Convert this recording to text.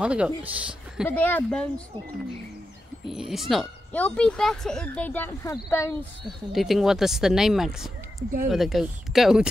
All the goats. But they have bones sticking. It's not. It'll be better if they don't have bones sticking. Do you think what is the name, Max? Goat. Or the goat? Goat.